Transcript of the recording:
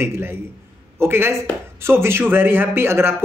नहीं दिलाएगी। Okay guys, so wish you very happy. अगर आपको